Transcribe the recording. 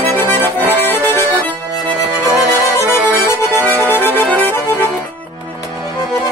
(no speech)